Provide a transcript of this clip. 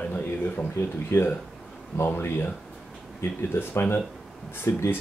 Spinal area from here to here normally. If the spinal slip disc.